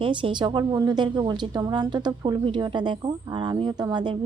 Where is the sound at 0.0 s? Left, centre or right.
Centre.